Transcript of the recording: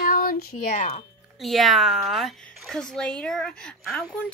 Challenge? Yeah. Yeah, because later I'm going